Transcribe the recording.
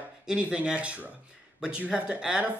anything extra. But you have to add a